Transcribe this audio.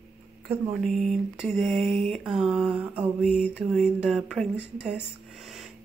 Good morning. Today I'll be doing the pregnancy test.